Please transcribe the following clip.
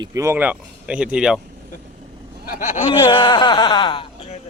อีกปีวงแล้วให้เห็นทีเดียว